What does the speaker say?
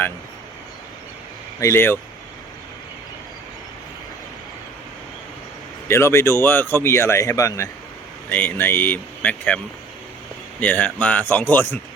ง ไม่เร็ว เดี๋ยวเราไปดูว่าเขามีอะไรให้บ้างนะ ในแม็กแคมป์ เนี่ยฮะ มาสองคน